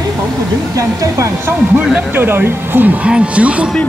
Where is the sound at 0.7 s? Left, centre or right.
Right.